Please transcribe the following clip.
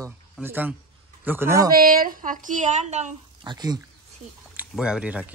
¿Dónde están los conejos? A ver, aquí andan. Aquí. Sí. Voy a abrir aquí.